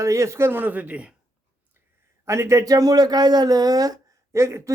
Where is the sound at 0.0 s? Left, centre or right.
Right; by 1.0 s centre.